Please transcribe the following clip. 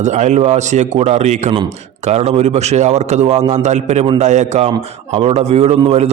അത് അയൽവാസിയെ കൂടെ അറിയിക്കണം. കാരണം ഒരുപക്ഷെ അവർക്കത് വാങ്ങാൻ താല്പര്യമുണ്ടായേക്കാം. അവരുടെ വീടൊന്ന്.